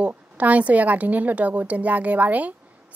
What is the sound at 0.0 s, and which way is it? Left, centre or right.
A woman's voice, right.